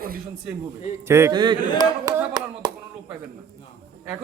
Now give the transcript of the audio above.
Condition same হবে। ঠিক। ভালো কথা বলার মতো কোনো লোক পাইবেন না। এখন।